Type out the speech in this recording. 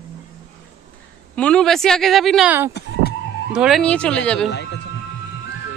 মনু বেশি আগে যাবি না, ধরে নিয়ে চলে যাবে।